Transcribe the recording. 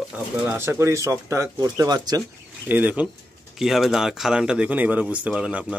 আপনারা আশা করি শখটা করতে পারছেন। এই দেখুন কীভাবে খাড়ানটা দেখুন, এবারে বুঝতে পারবেন আপনারা।